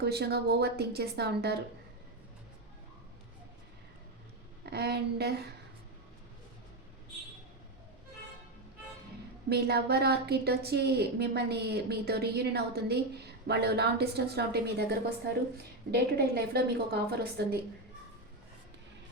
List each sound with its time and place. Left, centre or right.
0.0 s a woman's voice: right
4.6 s a woman's voice: right
9.5 s a woman's voice: right